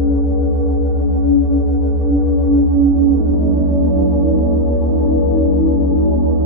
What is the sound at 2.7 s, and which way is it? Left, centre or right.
Music, right.